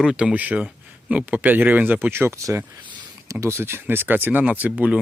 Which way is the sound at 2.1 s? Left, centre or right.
Right.